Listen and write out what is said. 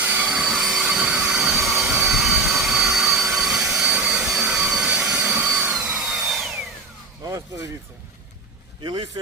Ну, ось подивіться. І листя.